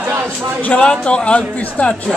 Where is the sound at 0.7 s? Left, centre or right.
Left.